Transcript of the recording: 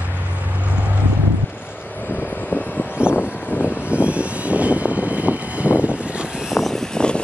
(no speech)